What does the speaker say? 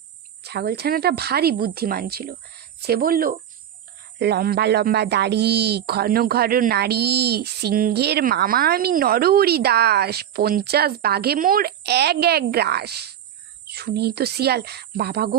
ছাগলছানাটা ভারী বুদ্ধিমান ছিল। সে বলল, লম্বা লম্বা দাড়ি, ঘন ঘন নাড়ি, সিংহের মামা আমি নরহরি দাস, 50 বাঘে মোর এক এক গ্রাস। শুনেই তো শিয়াল, বাবা গো।